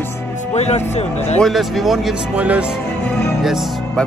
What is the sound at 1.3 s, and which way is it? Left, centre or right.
Speech, centre.